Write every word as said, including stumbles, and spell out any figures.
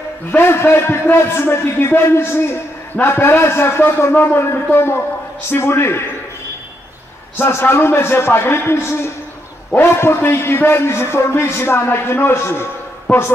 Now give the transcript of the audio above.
Δεν θα επιτρέψουμε την κυβέρνηση να περάσει αυτό το νόμο λιμιτόμο στη Βουλή. Σας καλούμε σε επαγρύπνηση, όποτε η κυβέρνηση τολμήσει να ανακοινώσει πως